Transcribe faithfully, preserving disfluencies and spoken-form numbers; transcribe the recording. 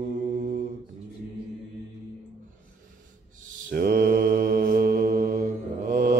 Suga.